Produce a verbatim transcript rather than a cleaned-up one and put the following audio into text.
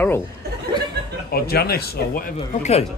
Carol. Or Janice or whatever. Okay.